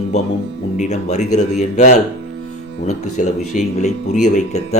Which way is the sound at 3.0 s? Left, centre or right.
Left.